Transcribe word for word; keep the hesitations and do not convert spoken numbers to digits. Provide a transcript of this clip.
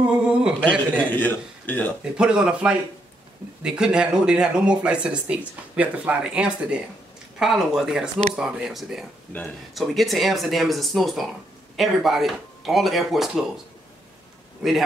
Laughing at it. Yeah, yeah. They put us on a flight. They couldn't have no. They didn't have no more flights to the States. We had to fly to Amsterdam. Problem was they had a snowstorm in Amsterdam. Damn. So we get to Amsterdam, it's a snowstorm. Everybody, all the airports closed. They didn't have